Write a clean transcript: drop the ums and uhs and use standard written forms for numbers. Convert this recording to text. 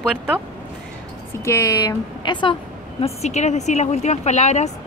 Puerto. Así que eso, no sé si quieres decir las últimas palabras.